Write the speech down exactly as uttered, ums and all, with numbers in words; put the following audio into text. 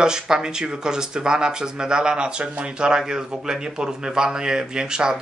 Ilość pamięci wykorzystywana przez Medala na trzech monitorach jest w ogóle nieporównywalnie większa.